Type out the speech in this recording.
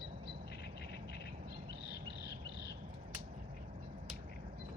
(no speech)